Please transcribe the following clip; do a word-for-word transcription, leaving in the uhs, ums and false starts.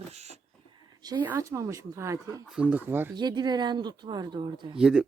Şey açmamış mı Fatih? Fındık var. Yedi veren dut vardı orada. Yedi.